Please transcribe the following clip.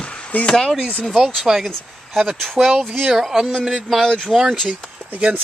These Audis and Volkswagens have a 12-year unlimited mileage warranty against